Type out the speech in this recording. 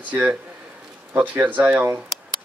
Potwierdzają.